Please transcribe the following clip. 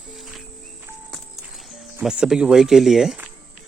मस्तपैकी वय केली आहे.